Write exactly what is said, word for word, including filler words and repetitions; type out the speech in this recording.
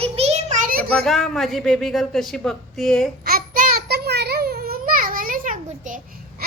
मी तर बघा, माझी बेबी गर्ल कशी बघतीये. आता आता मला मम्मा मला सांगू ते.